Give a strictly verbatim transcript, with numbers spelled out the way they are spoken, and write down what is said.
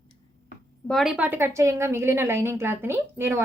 Body part cut చేయంగా మిగిలిన lining క్లాత్ని నేను.